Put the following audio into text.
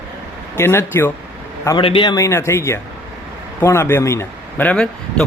કે નથી થયો? આપણે 2 મહિના થઈ ગયા, 1.75 મહિના, બરાબર? તો.